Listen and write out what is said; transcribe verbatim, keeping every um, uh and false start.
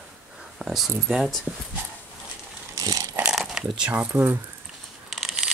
I see that. The chopper.